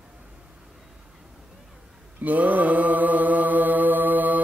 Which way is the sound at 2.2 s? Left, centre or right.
Right.